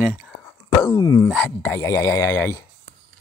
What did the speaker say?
Boom! Die.